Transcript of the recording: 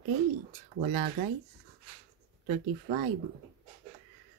8. Wala guys. 35.